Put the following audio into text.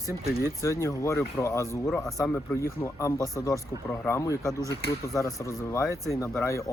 Всім привіт! Сьогодні говорю про Азуро, а саме про їхню амбасадорську програму, яка дуже круто зараз розвивається і набирає.